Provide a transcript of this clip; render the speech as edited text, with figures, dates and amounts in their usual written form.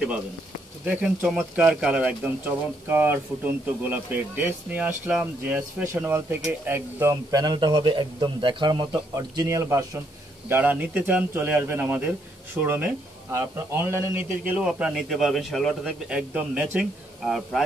পাবেন। তো দেখেন চমৎকার কালার, একদম চমৎকার ফুটন্ত গোলাপের ড্রেস নিয়ে আসলাম JS fashion world থেকে। একদম প্যানেলটা হবে একদম দেখার মতো অরিজিনাল ভার্সন। যারা নিতে চান চলে আসবেন আমাদের শোরুমে। আর আপনার অনলাইনে নিতে গেলেও আপনারা নিতে পারবেন। সালোয়ারটা থাকবে একদম ম্যাচিং। আর প্রাইস।